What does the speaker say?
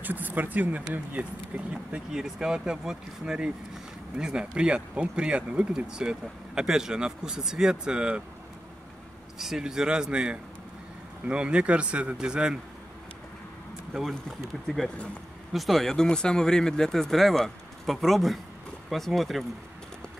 Что-то спортивное в нем есть. Какие-то такие рисковатые обводки фонарей. Не знаю, приятно. По-моему, приятно выглядит все это. Опять же, на вкус и цвет. Все люди разные. Но мне кажется, этот дизайн довольно-таки притягательным. Ну что, я думаю, самое время для тест-драйва. Попробуем, посмотрим,